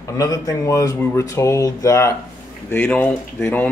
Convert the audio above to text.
Another thing was we were told that they don't